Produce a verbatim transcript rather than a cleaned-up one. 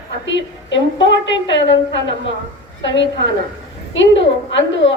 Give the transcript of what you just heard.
ಅತಿ ಇಂಪಾರ್ಟೆಂಟ್ ಆದಂಥ ನಮ್ಮ ಸಂವಿಧಾನ. ಇಂದು ಅಂದು.